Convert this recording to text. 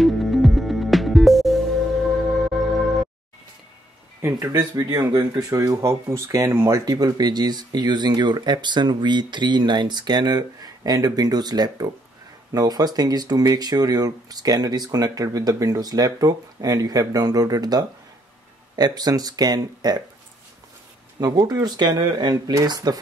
In today's video, I'm going to show you how to scan multiple pages using your Epson V39 scanner and a Windows laptop. Now first thing is to make sure your scanner is connected with the Windows laptop and you have downloaded the Epson Scan app. Now go to your scanner and place the